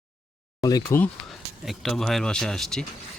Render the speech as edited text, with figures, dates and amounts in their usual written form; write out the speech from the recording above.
আলাইকুম, একটা ভাইয়ের বাসায় আসছি।